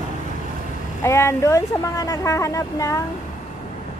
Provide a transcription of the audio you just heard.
Ayan, doon sa mga naghahanap ng